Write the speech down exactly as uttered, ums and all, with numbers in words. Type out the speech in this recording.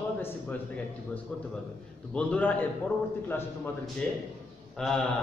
Passive voice থেকে active voice করতে পারবে। তো বন্ধুরা, এর পরবর্তী ক্লাসে তোমাদেরকে।